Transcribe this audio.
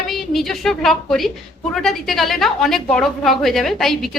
আমি নিজস্ব ভ্লগ করি, পুরোটা দিতে গেলে না অনেক বড় ভ্লগ হয়ে যাবে, তাই বিকেল।